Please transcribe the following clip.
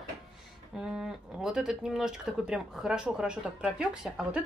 Вот этот немножечко такой прям хорошо-хорошо так пропекся, а вот этот